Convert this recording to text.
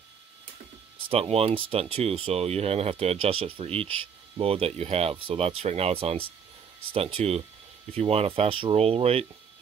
Stunt 1, stunt 2. So you're going to have to adjust it for each mode that you have. So that's right now it's on stunt 2. If you want a faster roll rate,